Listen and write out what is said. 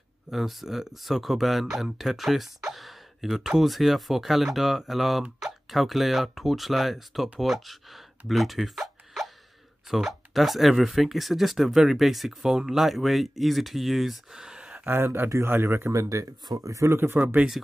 Sokoban and Tetris. You got tools here for calendar, alarm, calculator, torchlight, stopwatch, Bluetooth. So that's everything. It's just a very basic phone, lightweight, easy to use, and I do highly recommend it for if you're looking for a basic.